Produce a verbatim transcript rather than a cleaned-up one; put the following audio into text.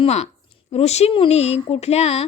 किंवा ऋषीमुनी कुठल्या.